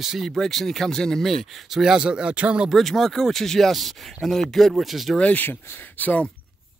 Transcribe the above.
See, he breaks and he comes into me. So he has a terminal bridge marker, which is yes, and then a good, which is duration. So.